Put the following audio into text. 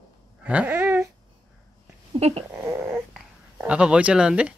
어? 아빠 머리 잘랐는데?